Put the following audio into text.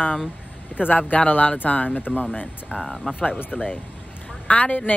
Because I've got a lot of time at the moment. My flight was delayed. I didn't.